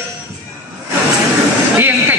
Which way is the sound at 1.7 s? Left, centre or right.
Right.